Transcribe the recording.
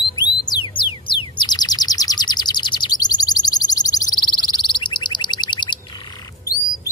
(no speech)